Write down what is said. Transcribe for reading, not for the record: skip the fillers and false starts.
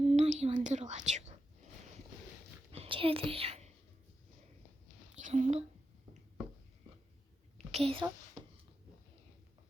나게 만들어가지고 최대한 이 정도 이렇게 해서.